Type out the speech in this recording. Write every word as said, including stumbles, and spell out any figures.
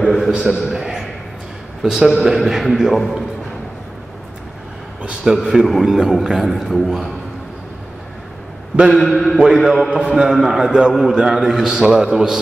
فسبح فسبح بحمد ربك واستغفره إنه كان توابا. بل وإذا وقفنا مع داود عليه الصلاة والسلام.